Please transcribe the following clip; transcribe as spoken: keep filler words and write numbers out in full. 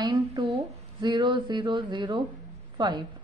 Nine two zero zero zero five.